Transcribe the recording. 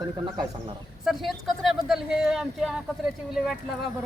स्थानिकांना काय सांगणार आहात? सर, हेच कचऱ्याबद्दल, हे आमच्या कचऱ्याची विल्हेवाट लावा. बरोबर.